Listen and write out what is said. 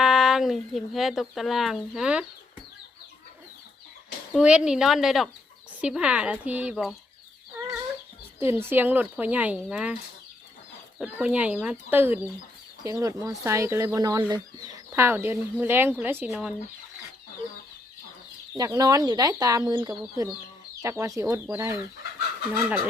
างนี่ ถิ่มแพตกตาราง ฮะ มื้อเว็นนี่นอนได้ดอก 15 นาทีบ่ ตื่นเสียงรถพ่อใหญ่มา รถพ่อใหญ่มาตื่น เสียงรถมอไซค์ก็เลยบ่นอนเลย เท้าเดี๋ยวนี้ มื้อแลงพุ้นแหละสินอน อยากนอนอยู่ได้ ตามืนก็บ่ขึ้น จักว่าสิอดบ่ได้ นอนหลัด